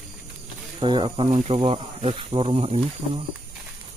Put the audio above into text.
Saya akan mencoba eksplor rumah ini, teman-teman.